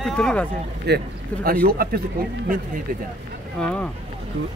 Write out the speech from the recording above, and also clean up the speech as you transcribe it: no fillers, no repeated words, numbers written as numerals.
들어가세요. 예. 아니, 요 앞에서 멘트 해야 되잖아. 아.